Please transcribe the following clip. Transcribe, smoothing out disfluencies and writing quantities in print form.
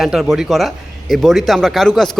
Canter body করা। এই বডিতে আমরা কারুকাজ।